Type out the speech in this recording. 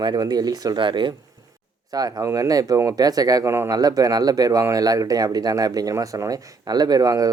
மாதிரி வந்து எலில் சொல்கிறாரு. சார் அவங்க என்ன இப்போ உங்கள் பேச்சை கேட்கணும், நல்ல பேர் வாங்கணும் எல்லாருக்கிட்டையும் அப்படி தானே அப்படிங்கிற மாதிரி சொன்னோடனே, நல்ல பேர் வாங்குறது.